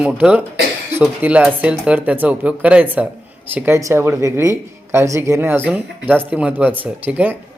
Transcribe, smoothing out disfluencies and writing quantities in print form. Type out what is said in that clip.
मोठं सोबतीला असेल तर त्याचा उपयोग करायचा. शिकायची आवड वेगळी, काळजी घेणे अजून जास्ती महत्त्वाचं. ठीक आहे.